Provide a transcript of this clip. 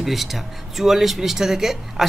পৃষ্ঠা, 44 পৃষ্ঠা থেকে।